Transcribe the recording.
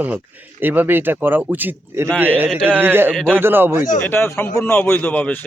হোক, এইভাবে এটা করা উচিত? এটা না, কি বৈধ না অবৈধ? এটা সম্পূর্ণ অবৈধভাবে।